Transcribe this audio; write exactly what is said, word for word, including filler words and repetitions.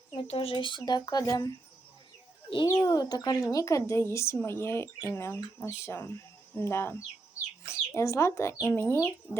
Ми теж сюди кладемо. І така лінійка, де є моє ім'я. Ось. Да. Я Злата, і мені.